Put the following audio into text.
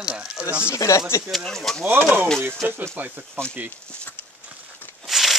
In there. Oh, this is good ending. Whoa, your Christmas lights look funky.